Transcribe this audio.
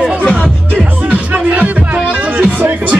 Can't see money like the God, 'cause you so.